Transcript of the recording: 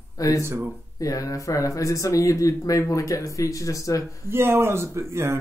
And Peter Tibble. Yeah, no, fair enough. Is it something you'd maybe want to get in the future just to... Yeah, when I was a bit, you know,